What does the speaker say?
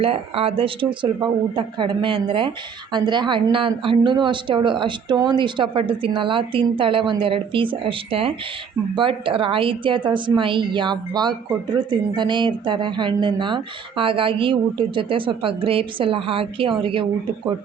ಆದಷ್ಟು ಸ್ವಲ್ಪ ಊಟ ಕಡಿಮೆ ಅಂದರೆ ಹಣ್ಣೂ ಅಷ್ಟೇ, ಅವಳು ಅಷ್ಟೊಂದು ಇಷ್ಟಪಟ್ಟು ತಿನ್ನಲ್ಲ, ತಿಂತಾಳೆ ಒಂದೆರಡು ಪೀಸ್ ಅಷ್ಟೇ. ಬಟ್ ರಾಹಿತ್ಯ ತಸ್ಮೈ ಯಾವಾಗ ಕೊಟ್ಟರು ತಿಂತಾನೇ ಇರ್ತಾರೆ ಹಣ್ಣನ್ನು. ಹಾಗಾಗಿ ಊಟದ ಜೊತೆ ಸ್ವಲ್ಪ ಗ್ರೇಪ್ಸ್ ಎಲ್ಲ ಹಾಕಿ ಅವರಿಗೆ ಊಟಕ್ಕೆ ಕೊಟ್ಟು.